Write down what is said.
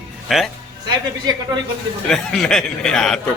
હે? સાહેબ, બીજી એક કટોરી ભરી દીધી. નહીં નહીં, આ તો.